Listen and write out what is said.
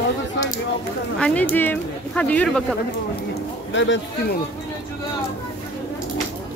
Anneciğim, hadi yürü bakalım. Ver ben tutayım onu.